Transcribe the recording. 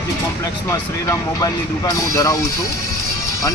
કોમ્પ્લેક્સમાં શ્રીરામ મોબાઈલની દુકાન હું ધરાવું છું. અને